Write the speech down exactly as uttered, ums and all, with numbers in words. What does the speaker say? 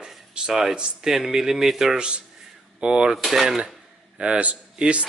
Sides ten millimeters or ten as is.